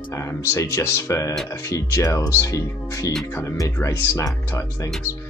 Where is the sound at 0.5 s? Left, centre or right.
Centre.